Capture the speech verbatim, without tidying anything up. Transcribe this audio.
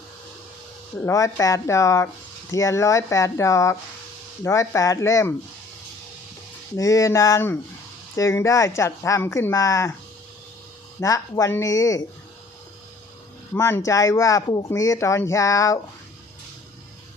ร้อยแปดดอก เทียนร้อยแปดดอก ร้อยแปดเล่ม นี้นั้นจึงได้จัดทำขึ้นมา ณวันนี้ มั่นใจว่าพรุ่งนี้ตอนเช้า